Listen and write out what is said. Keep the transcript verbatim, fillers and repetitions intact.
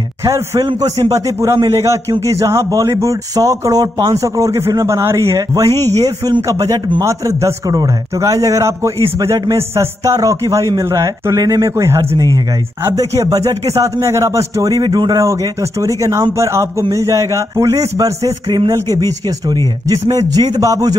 खैर फिल्म को सिंपैथी पूरा मिलेगा क्योंकि जहां बॉलीवुड सौ करोड़ पांच सौ करोड़ की फिल्में बना रही है, वहीं ये फिल्म का बजट मात्र दस करोड़ है। तो गाइज अगर आपको इस बजट में सस्ता रॉकी भाई मिल रहा है तो लेने में कोई हर्ज नहीं है गाइज। अब देखिए बजट के साथ में अगर आप स्टोरी भी ढूंढ रहे होगे तो स्टोरी के नाम पर आपको मिल जाएगा police versus criminal के बीच की स्टोरी है, जिसमें जीत बाबू।